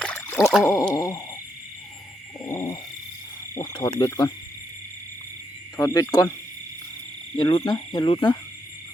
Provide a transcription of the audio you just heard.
โอ้โอ้โอ้โอ้โอ้โอ้ถอดเบ็ดก่อน ถอดเบ็ดก่อน อย่าหลุดนะ อย่าหลุดนะ